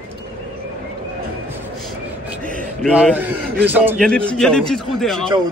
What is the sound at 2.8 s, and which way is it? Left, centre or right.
A man's voice, centre.